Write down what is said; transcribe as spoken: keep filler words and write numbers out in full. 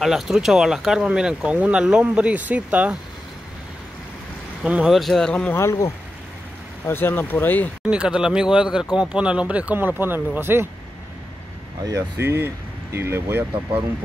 A las truchas o a las carpas, miren, con una lombricita. Vamos a ver si agarramos algo. A ver si andan por ahí. Técnica del amigo Edgar, cómo pone la lombriz, cómo lo pone, amigo, así. Ahí así, y le voy a tapar un poco.